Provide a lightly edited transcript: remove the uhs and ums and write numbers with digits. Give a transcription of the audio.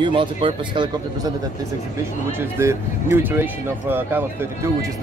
New multi-purpose helicopter presented at this exhibition, which is the new iteration of Kamov 32, which is